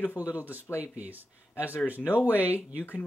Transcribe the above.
Beautiful little display piece, as there is no way you can